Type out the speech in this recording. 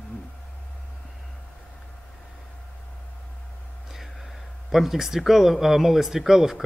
Памятник Стрекалов, Малая Стрекаловка.